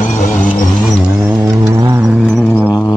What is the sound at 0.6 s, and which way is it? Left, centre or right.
Music, centre.